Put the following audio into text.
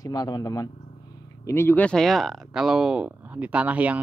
Maksimal teman-teman. Ini juga saya kalau di tanah yang